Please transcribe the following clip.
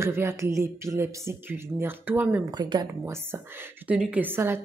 Réveille avec l'épilepsie culinaire. Toi-même, regarde-moi ça. Je te dis que ça là,